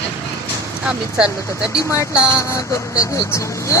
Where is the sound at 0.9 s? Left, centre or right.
Centre.